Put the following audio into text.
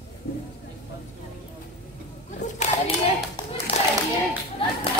कुछ करिए, कुछ करिए।